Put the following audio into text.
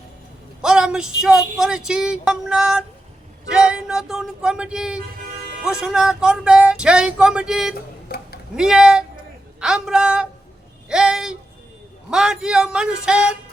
পরামর্শ করেছি। আপনার যেই নতুন কমিটি ঘোষণা করবে সেই কমিটির নিয়ে আমরা এই মাটি ও মানুষের।